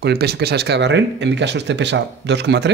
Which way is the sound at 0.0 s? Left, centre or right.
Right.